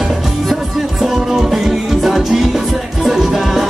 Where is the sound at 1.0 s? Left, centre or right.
Centre.